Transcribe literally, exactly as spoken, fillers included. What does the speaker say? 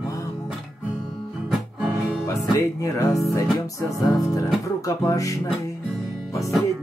Маму. Последний раз сойдемся завтра в рукопашной. Последний.